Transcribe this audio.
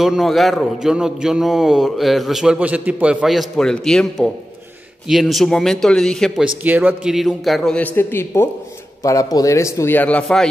No agarro, yo no resuelvo ese tipo de fallas por el tiempo. Y en su momento le dije, pues quiero adquirir un carro de este tipo para poder estudiar la falla.